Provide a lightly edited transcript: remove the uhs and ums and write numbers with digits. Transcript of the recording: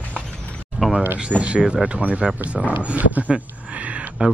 Oh my gosh, these shoes are 25% off. I